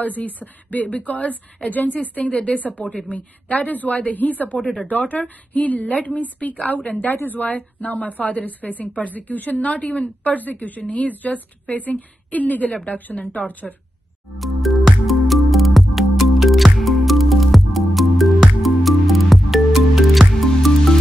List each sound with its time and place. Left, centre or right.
0.0 s a woman's voice: left
14.4 s music: centre